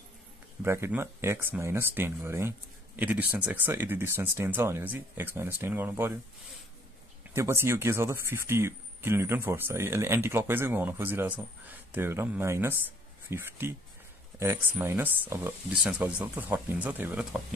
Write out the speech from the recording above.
ब्राकेटमा x minus 10 गरेँ। यति distance x छ, यति distance 10 छ भनेपछि एक्स माइनस 10 गर्नु पर्यो। त्यो पछि यो के छ त? 50 किलोन्युटन फोर्स छ। यसले एन्टी क्लकवाइजै घुमाउन खोजिरहेछ, त्यही भएर minus 50 x minus, अब डिस्टेन्स कति छ त? 13 छ, त्यही भएर 13।